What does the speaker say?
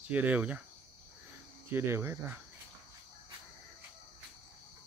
Chia đều nhá, chia đều hết ra.